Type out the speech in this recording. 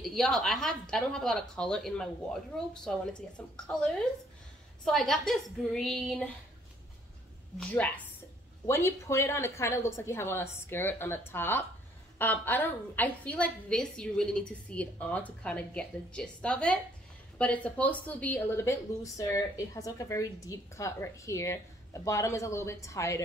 Y'all, I don't have a lot of color in my wardrobe, so I wanted to get some colors. So I got this green dress. When you put it on, it kind of looks like you have on a skirt on the top. I feel like this, you really need to see it on to kind of get the gist of it. But it's supposed to be a little bit looser. It has like a very deep cut right here. The bottom is a little bit tighter.